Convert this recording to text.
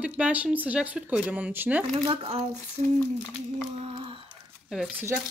Ben şimdi sıcak süt koyacağım onun içine. Ama bak altın. Evet, sıcak.